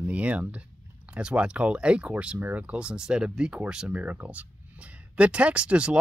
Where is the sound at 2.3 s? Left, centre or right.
Right; by 3.9 s centre.